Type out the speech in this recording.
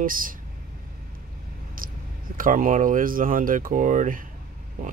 The car model is the Honda Accord.